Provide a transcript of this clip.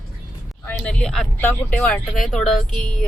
Finally आत्ता कुठे वाटत आहे थोडं की.